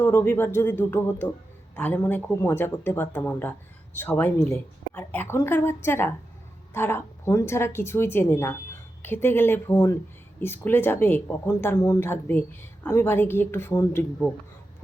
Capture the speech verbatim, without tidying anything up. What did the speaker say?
তো রবিবার যদি দুটো হতো তাহলে মনে হয় খুব মজা করতে পারতাম আমরা সবাই মিলে। আর এখনকার বাচ্চারা তারা ফোন ছাড়া কিছুই চেনে না। খেতে গেলে ফোন, স্কুলে যাবে কখন তার মন রাখবে, আমি বাড়ি গিয়ে একটু ফোন টিপব।